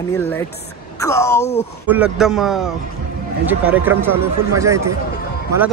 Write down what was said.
आणि let's go. Full एकदम यांचे कार्यक्रम चालू आहे, फुल मजा येते मला.